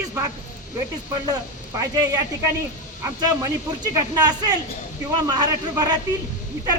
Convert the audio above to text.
भाग वेठीस पडलं पाहिजे. या ठिकाणी आमचं मणिपूरची घटना असेल किंवा महाराष्ट्रभरातील इतर.